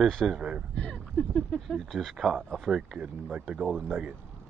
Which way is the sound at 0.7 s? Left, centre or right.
Centre.